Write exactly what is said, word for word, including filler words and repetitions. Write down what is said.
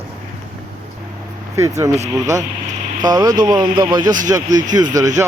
Filtremiz burada. Kahve dumanında baca sıcaklığı iki yüz derece.